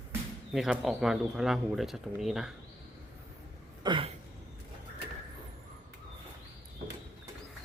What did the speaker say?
นี่ครับออกมาดูพระราหูได้จากตรงนี้นะ